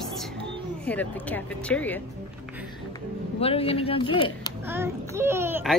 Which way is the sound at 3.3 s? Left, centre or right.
Centre.